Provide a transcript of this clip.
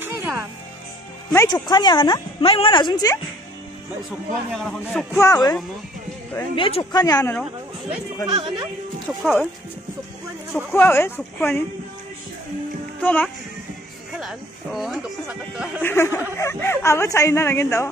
Mai chokkani agana? Mai minga na·songchi? Mai sokkuani agana honde. Sokkua, oe. Oe, be chokkani agana ro. Chokka, oe. Sokkua, oe, sokkuani. Toma? Oh. Aba China nangen da·o.